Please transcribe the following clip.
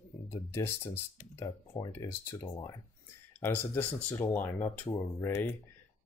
the distance that point is to the line. And it's a distance to the line, not to a ray.